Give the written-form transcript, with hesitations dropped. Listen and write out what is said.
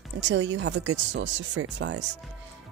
until you have a good source of fruit flies.